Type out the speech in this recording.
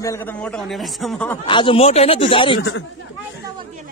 बेलुका त मोटो हुने रहेछ म। आज मोटो होइन, तँ डाइरेक्ट।